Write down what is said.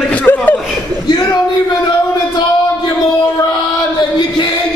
Republic. You don't even own a dog, you moron, and you can't.